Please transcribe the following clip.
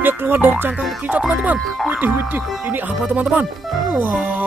Dia keluar dari cangkang bekicot teman-teman. Widih, widih, ini apa teman-teman? Wow.